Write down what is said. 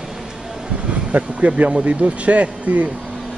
Ecco, qui abbiamo dei dolcetti.